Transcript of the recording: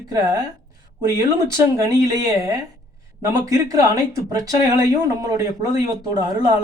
இருக்கிற ஒரு எலுமிச்சங்கனியிலேயே நமக்கு இருக்கிற அனைத்து பிரச்சனைகளையும் நம்மளுடைய குலதெய்வத்தோட அருளால்.